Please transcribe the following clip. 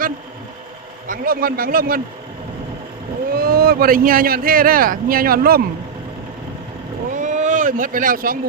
กัน บังลมก่อนบังลมก่อน โอ้ยบ่ได้เฮียย้อนเท่เด้อเฮียย้อนลม โอ้ยหมดไปแล้วสองบุ